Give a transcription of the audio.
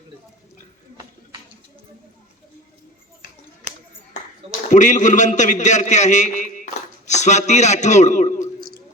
पुढील गुणवंत विद्यार्थी आहे स्वाती राठोड.